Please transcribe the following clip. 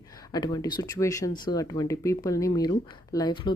అటువంటి సిచ్యువేషన్స్, అటువంటి పీపుల్ని మీరు లైఫ్లో.